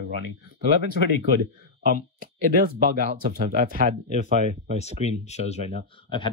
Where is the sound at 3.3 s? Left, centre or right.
Right.